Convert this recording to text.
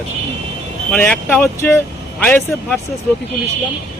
আছে। মানে একটা হচ্ছে আইএসএফ ভার্সেস রফিকুল ইসলাম।